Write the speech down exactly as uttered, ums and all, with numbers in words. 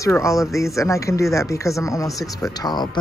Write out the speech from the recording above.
Through all of these, and I can do that because I'm almost six foot tall. But